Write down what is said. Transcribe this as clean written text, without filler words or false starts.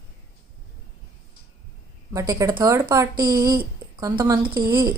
But ఇక్కడ third party కొంతమందికి.